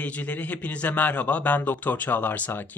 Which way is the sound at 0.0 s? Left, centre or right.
Centre.